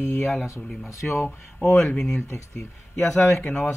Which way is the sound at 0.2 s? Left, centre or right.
Centre.